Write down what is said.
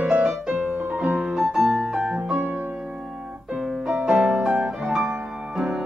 (no speech)